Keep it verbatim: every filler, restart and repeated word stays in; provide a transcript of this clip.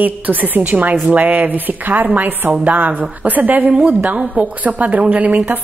Se sentir mais leve, ficar mais saudável, você deve mudar um pouco o seu padrão de alimentação.